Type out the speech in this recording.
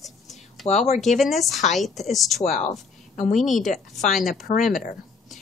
Well, we're given this height is 12, and we need to find the perimeter.